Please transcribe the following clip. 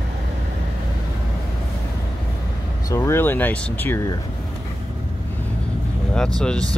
So really nice interior. That's just